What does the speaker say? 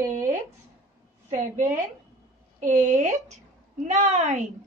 6, 7, 8, 9.